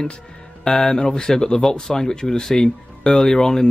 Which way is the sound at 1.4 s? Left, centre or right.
Left.